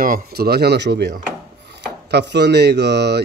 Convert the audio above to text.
啊，左刀枪的手柄啊，它分那个。